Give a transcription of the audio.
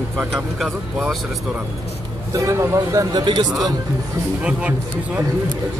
Това как му казват? Плаващ ресторант. Tell them about them, the biggest one. What? This one?